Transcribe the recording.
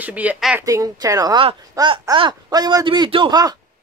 Should be an acting channel, huh? What you want me to do, huh?